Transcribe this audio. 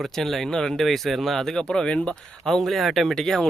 பிரச்சனை இல்லை. இன்னும் 2 வயசு இருந்தால் அதுக்கப்புறம் வெண்பா அவங்களே ஆட்டோமேட்டிக்காக.